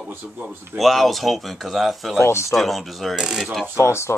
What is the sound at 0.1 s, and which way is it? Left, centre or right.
Speech, right.